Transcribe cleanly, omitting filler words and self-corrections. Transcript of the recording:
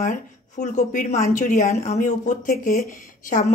ফুলকপির মাঞ্চুরিয়ান আমি ওপর থেকে।